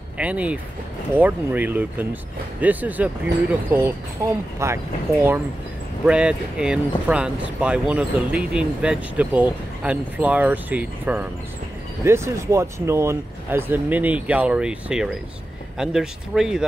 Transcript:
Any ordinary lupins. This is a beautiful compact form bred in France by one of the leading vegetable and flower seed firms. This is what's known as the Mini Gallery series, and there's three that